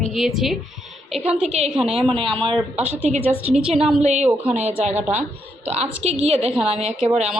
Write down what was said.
গিয়েছি এখান থেকে এখানে, মানে আমার বাসা থেকে জাস্ট নিচে নামলেই ওখানে জায়গাটা। তো আজকে গিয়ে দেখেন আমি একেবারে আমার।